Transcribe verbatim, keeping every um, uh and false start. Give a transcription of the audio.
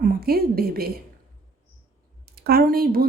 আমাকে দেবে, কারণ এই।